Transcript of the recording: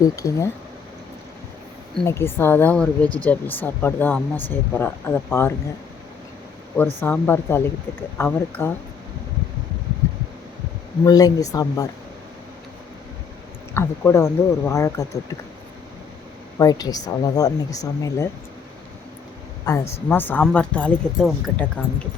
இருக்கீங்க? இன்றைக்கி சாதா ஒரு வெஜிடபிள் சாப்பாடு தான் அம்மா செய்ய போகிறா. அதை பாருங்கள். ஒரு சாம்பார் தாளிக்கிறதுக்கு அவரைக்காய் முள்ளங்கி சாம்பார், அது கூட வந்து ஒரு வாழைக்காய் தொட்டுக்க, ஒயிட் ரைஸ், அவ்வளோதான் இன்றைக்கி சமையல். அது சும்மா சாம்பார் தாளிக்கிறத உங்ககிட்ட காமிக்க.